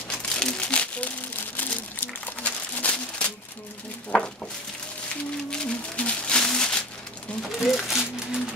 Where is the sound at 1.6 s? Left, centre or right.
Left.